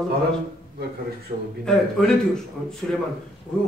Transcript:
Haram da karışmış olur. Evet öyle diyor Süleyman.